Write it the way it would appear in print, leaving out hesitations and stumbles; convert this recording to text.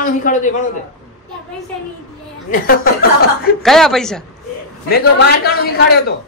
શીખાડ્યો તે ઘણું તે. કયા પૈસા? મેં તો બહાર કાણું શીખાડ્યો તો.